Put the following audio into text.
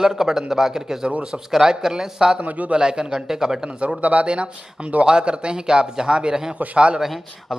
का बटन दबा करके ज़रूर सब्सक्राइब कर लें, साथ मौजूद बेल आइकन घंटे का बटन ज़रूर दबा देना। हम दुआ करते हैं कि आप जहाँ भी रहें खुशहाल रहें।